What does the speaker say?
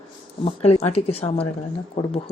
ಮಕ್ಕಳಿಗೆ ಆಟಿಕೆ ಸಾಮಾನುಗಳನ್ನು ಕೊಡಬಹುದು.